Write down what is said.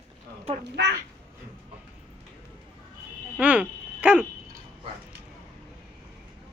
Come.